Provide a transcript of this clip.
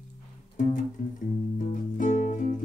(no speech)